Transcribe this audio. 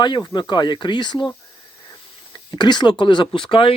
Вмикає крісло. І крісло, коли запускає.